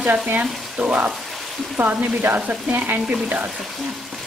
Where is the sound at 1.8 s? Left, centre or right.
Right.